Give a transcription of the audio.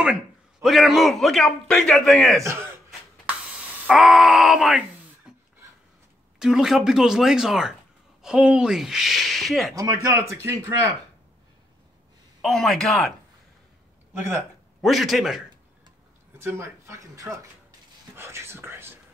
Moving. Look at it move. Look how big that thing is. Oh my. Dude, look how big those legs are. Holy shit. Oh my God, it's a king crab. Oh my God. Look at that. Where's your tape measure? It's in my fucking truck. Oh, Jesus Christ.